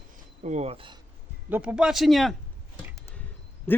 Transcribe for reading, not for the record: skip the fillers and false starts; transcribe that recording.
От. До побачення.